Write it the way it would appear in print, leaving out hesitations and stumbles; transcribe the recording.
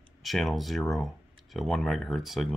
Channel 0, so 1 megahertz signal.